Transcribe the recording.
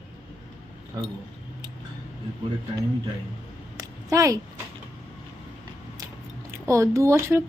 থাকবো, এরপরে টাইমই টাইম। তাই? ও 2 বছর।